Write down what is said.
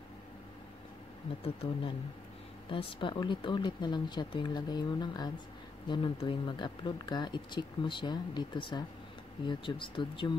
Matutunan. Tapos paulit-ulit na lang siya tuwing lagay mo ng ads. Ganun tuwing mag-upload ka, i-check mo siya dito sa YouTube Studio.